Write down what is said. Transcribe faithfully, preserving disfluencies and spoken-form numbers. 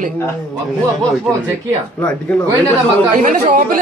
ഇവന്റെ ഷോപ്പിൽ.